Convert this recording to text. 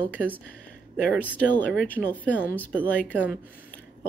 Because there are still original films, but like, a